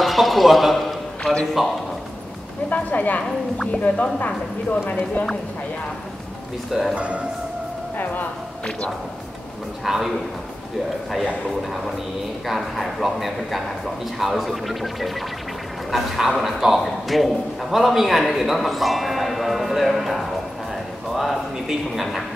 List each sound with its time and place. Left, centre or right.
0.0 s a sound: centre
1.6 s a man's voice: centre
2.7 s a woman's voice: left
6.7 s a man's voice: centre
7.0 s speech: right
8.0 s speech: left
9.8 s a man's voice: centre
12.4 s a man's voice: centre